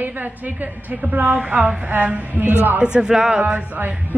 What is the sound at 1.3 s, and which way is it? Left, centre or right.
Speech, right.